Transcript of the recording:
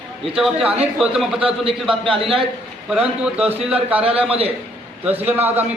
याच्या बाबतीत अनेक वर्तमानपत्रातून देखील बातम्या आलेल्या आहेत, परंतु तहसीलदार कार्यालयामध्ये तहसीलदारांना आज आम्ही.